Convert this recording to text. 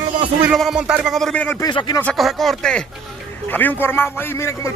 Lo van a subir, lo van a montar y van a dormir en el piso. Aquí no se coge corte. Había un colmado ahí, miren cómo el